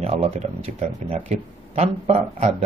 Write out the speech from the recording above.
Allah tidak menciptakan penyakit tanpa ada.